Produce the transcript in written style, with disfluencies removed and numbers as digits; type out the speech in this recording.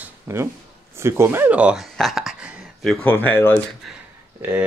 Viu? Ficou melhor. Ficou melhor.